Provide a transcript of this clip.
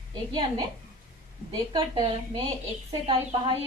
ඒ කියන්නේ දෙකට මේ x එකයි 5යි.